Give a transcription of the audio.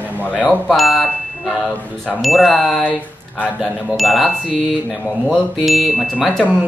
Nemo Leopard, Blue Samurai, ada Nemo Galaxy, Nemo Multi, macem-macem.